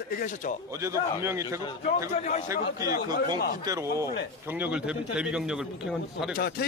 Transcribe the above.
얘기하셨죠? 어제도 분명히 태극기 그 깃대로 경력을 대비 경력을 폭행한 사례가. 자,